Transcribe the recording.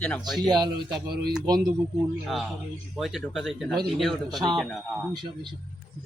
না ভয়তে। শিয়াল, ওই তারপর ওই গন্ধগোকুল, হ্যাঁ, ভয়তে ঢোকা যাইতে না, দিনেও ঢোকা যাইতে না। হ্যাঁ। সাপ, দুই সাপ, এইসব।